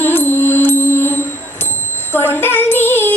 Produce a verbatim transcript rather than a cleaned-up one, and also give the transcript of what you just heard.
കൊണ്ടൽ നീ.